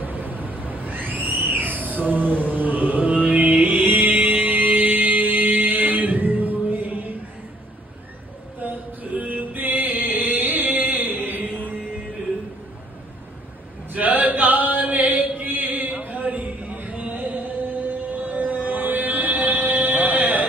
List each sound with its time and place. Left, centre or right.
0.0 s a sound: right
3.7 s music: right
8.5 s music: right
13.9 s chant: right